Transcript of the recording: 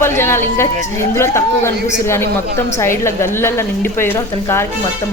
జనాలు ఇంకా ఇందులో తక్కువ కనిపిస్తారు కానీ మొత్తం సైడ్ల గల్లల్లో నిండిపోయారు. అతని కార్కి మొత్తం.